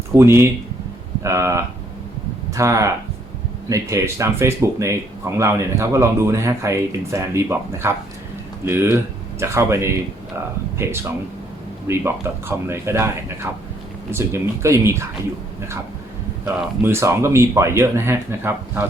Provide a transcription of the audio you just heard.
คู่นี้ ถ้า ในเพจตาม Facebook ในของเราเนี่ยนะครับ ก็ลองดูนะฮะใครเป็นแฟน Reebok นะครับ หรือจะเข้าไปใน เพจของ reebok.com เลยก็ได้นะครับ รู้สึกยังมีก็ยังมีขายอยู่นะครับ มือสองก็มีปล่อยเยอะนะฮะนะครับเท่า